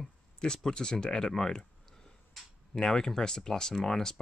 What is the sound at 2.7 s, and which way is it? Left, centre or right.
Speech, centre.